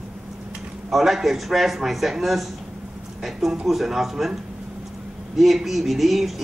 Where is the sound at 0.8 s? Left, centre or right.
Centre.